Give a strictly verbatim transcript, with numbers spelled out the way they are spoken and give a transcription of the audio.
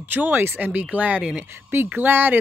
Rejoice and be glad in it. Be glad in